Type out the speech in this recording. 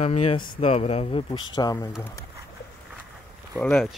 Tam jest, dobra, wypuszczamy go. Poleci.